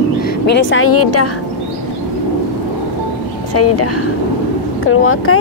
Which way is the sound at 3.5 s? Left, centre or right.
Left.